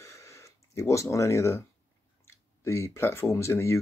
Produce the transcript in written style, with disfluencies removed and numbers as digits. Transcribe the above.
It wasn't on any of the platforms in the